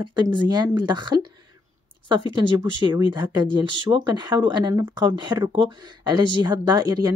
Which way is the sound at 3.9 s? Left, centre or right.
Centre.